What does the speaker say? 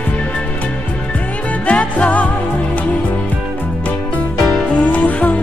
Baby, that's all. Ooh,